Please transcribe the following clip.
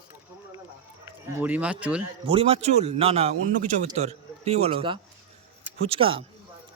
বুড়িমার চুল। বুড়িমার চুল? না না, অন্য কিছু হবে উত্তর। তুমি বলো। ফুচকা। ফুচকা।